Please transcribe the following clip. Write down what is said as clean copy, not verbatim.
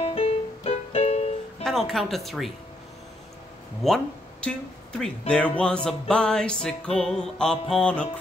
And I'll count to three. 1, 2, 3. There was a bicycle upon a